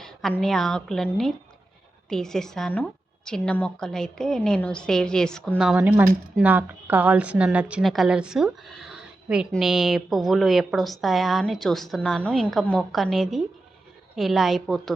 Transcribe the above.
అన్ని ఆకులన్నీ తీసేసాను. చిన్న మొక్కలు అయితే నేను సేవ్ చేసుకుందామని నాకు కావాల్సిన నచ్చిన కలర్స్ వీటిని పువ్వులు ఎప్పుడు వస్తాయా అని చూస్తున్నాను. ఇంకా మొక్క అనేది ఇలా అయిపోతుంది.